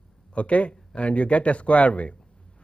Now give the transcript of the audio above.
Okay, and you get a square wave.